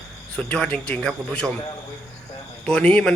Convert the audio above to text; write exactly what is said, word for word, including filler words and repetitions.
สุดยอดจริง ๆ ครับคุณผู้ชม ตัวนี้มัน